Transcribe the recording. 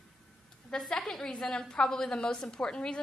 The second reason, and probably the most important reason,